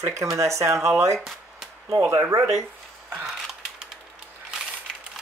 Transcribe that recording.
Flick them and they sound hollow. Oh, they're ready.